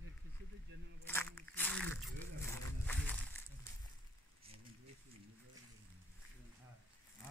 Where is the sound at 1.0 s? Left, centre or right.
Centre.